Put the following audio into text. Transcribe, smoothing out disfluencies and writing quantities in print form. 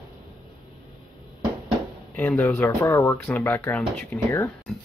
And those are fireworks in the background that you can hear.